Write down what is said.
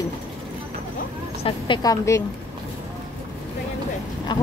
Sate kambing. Aku.